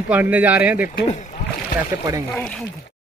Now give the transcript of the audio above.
पढ़ने जा रहे हैं, देखो कैसे पढ़ेंगे।